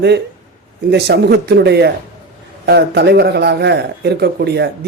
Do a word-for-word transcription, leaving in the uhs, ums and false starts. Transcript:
இந்த சமூகத்தினுடைய அஹ், தலைவர்களாக இருக்கக்கூடிய.